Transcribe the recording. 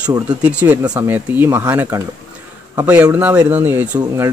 കൊടുത്ത് തിരിച്ചു വരുന്ന സമയത്ത് ഈ മഹാനെ കണ്ടു. അപ്പോൾ എവിടുന്നാ വരുന്നതെന്ന് ചോദിച്ചു. നിങ്ങൾ